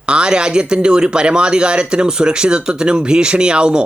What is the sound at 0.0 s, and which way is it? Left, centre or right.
Speech, right.